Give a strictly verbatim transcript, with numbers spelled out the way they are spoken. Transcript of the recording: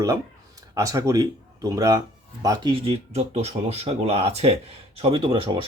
করলাম। আশা করি তোমরা বাকি যে যত সমস্যাগুলো আছে সবই তোমরা সমস্যা।